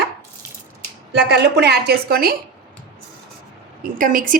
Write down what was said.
ఇలా కల్లుప్పుని యాడ్ చేసుకొని ఇంకా మిక్సీ.